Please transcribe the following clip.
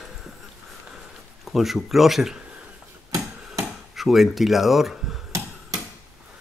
Con su closet, su ventilador.